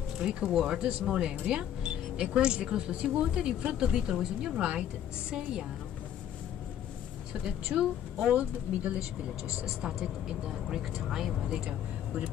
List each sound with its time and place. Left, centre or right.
0.2 s speech: centre
7.4 s speech: centre
8.3 s speech: right
10.0 s speech: centre